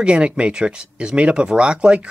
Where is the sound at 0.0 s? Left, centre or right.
Right.